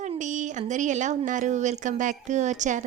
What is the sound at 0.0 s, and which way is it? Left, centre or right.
Speech, right.